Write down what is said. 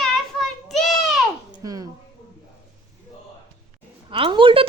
হুম, আঙ্গুলটা।